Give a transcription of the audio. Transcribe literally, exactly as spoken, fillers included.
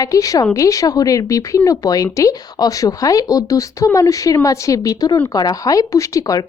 একই সঙ্গে শহরের বিভিন্ন পয়েন্টে অসহায় ও দুস্থ মানুষের মাঝে বিতরণ করা হয় পুষ্টিকর।